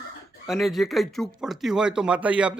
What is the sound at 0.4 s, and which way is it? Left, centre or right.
A man's voice, centre.